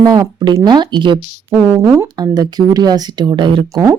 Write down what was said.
அப்படின்னா எப்போவும் அந்த கியூரியாசிட்டியோட இருக்கும்.